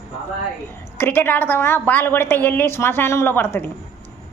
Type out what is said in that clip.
Cricket ఆడతావా? Ball కొడితే వెళ్ళి శ్మశానంలో పడుతుంది.